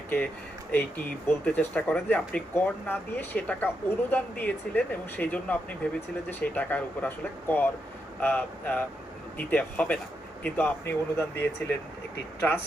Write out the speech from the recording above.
এইটি বলতে চেষ্টা করেন যে আপনি কর না দিয়ে সে টাকা অনুদান দিয়েছিলেন এবং সেই জন্য আপনি ভেবেছিলেন যে সেই টাকার উপর আসলে কর দিতে হবে না, কিন্তু আপনি অনুদান দিয়েছিলেন একটি ট্রাস্ট।